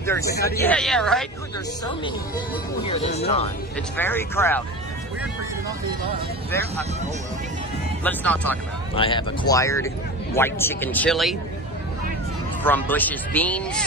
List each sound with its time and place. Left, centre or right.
0.0 s speech: centre
0.4 s speech: left
0.7 s speech: centre
2.8 s speech: centre
3.9 s speech: centre
8.0 s speech: centre
12.6 s speech: centre